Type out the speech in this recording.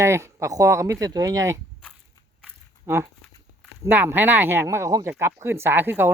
ปลาคอก็มีแต่ตัวใหญ่ เอา น้ำไฮ่นาแห้งมันก็คงจะกลับคืนสาคือเก่า